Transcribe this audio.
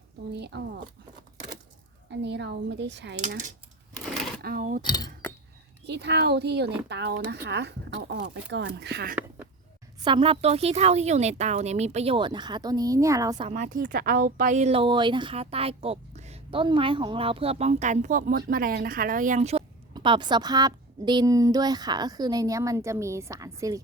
ตรงนี้ออก อันนี้เราไม่ได้ใช้นะ เอา ขี้เถ้าที่อยู่ในเตานะคะ เอาออกไปก่อนค่ะ สำหรับตัวขี้เถ้าที่อยู่ในเตาเนี่ยมีประโยชน์นะคะ ตัวนี้เนี่ยเราสามารถที่จะเอาไปโรยนะคะ ใต้กก ต้นไม้ของเราเพื่อป้องกันพวกมดแมลงนะคะ แล้วยังช่วยปรับสภาพดินด้วยค่ะ ก็คือในนี้มันจะมีสารซิลิ